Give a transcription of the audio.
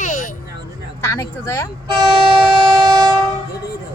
টান একটু যায়।